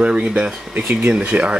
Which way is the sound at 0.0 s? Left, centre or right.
Right.